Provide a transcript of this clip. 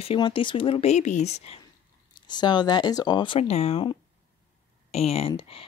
If you want these sweet little babies. So that is all for now. And